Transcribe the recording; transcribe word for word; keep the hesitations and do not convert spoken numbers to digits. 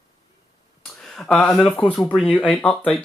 Uh, and then, of course, we'll bring you an update.